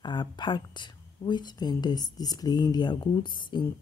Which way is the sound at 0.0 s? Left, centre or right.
Centre.